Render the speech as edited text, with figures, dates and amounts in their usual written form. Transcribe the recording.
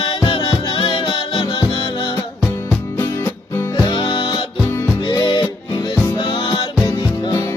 Rado tume ilestar medica.